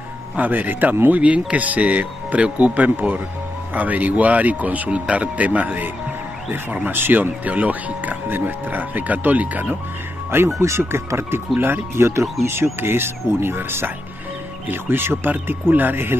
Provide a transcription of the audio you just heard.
A ver, está muy bien que se preocupen por averiguar y consultar temas de formación teológica de nuestra fe católica, ¿no? Hay un juicio que es particular y otro juicio que es universal. El juicio particular es el